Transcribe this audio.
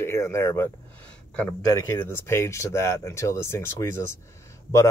Here and there, but kind of dedicated this page to that until this thing squeezes. But